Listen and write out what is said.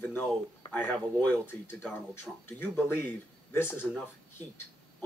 Even though I have a loyalty to Donald Trump. Do you believe this is enough heat?